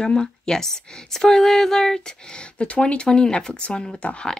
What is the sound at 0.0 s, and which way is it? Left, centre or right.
Speech, centre.